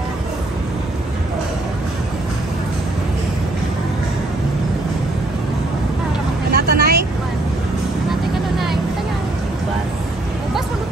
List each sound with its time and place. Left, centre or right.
6.5 s vehicle: right
8.1 s vehicle: centre